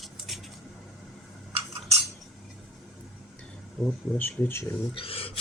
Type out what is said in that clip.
От наш лічильник.